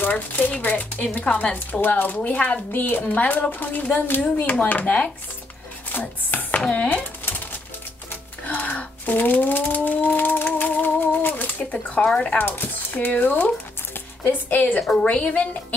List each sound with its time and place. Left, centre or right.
0.0 s a woman's voice: left
1.2 s a woman's voice: left
1.5 s a woman's voice: left
2.7 s a woman's voice: left
5.9 s a woman's voice: left
8.5 s a sound: left
11.7 s a woman's voice: left
12.4 s a woman's voice: left
14.8 s a woman's voice: left